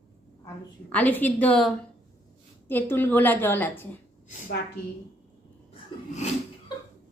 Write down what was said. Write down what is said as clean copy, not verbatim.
আলু সিদ্ধ, তেঁতুল গোলা জল আছে। বাটি।